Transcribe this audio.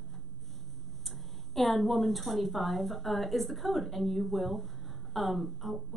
And Woman25 is the code, and you will, oh,